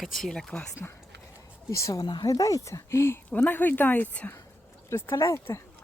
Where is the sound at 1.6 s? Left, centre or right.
Left.